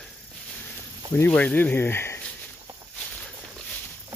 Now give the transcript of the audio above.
When you wade in here,